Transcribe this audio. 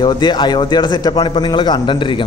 അയോധ്യയുടെ സെറ്റപ്പാണ് ഇപ്പം നിങ്ങൾ കണ്ടുകൊണ്ടിരിക്കുന്നത്.